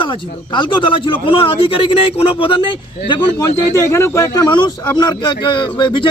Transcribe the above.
তালা ছিল, কালকেও তালা ছিল, কোনো আধিকারিক নেই, কোনো প্রধান নেই। দেখুন পঞ্চায়েতে এখানে কয়েকটা মানুষ আপনার।